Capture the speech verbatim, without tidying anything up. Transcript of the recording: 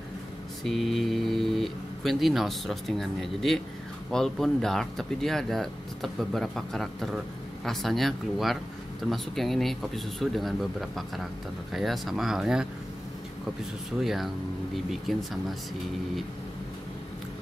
Si Quintinos roastingannya. Jadi walaupun dark tapi dia ada tetap beberapa karakter rasanya keluar, termasuk yang ini kopi susu dengan beberapa karakter, kayak sama halnya kopi susu yang dibikin sama si.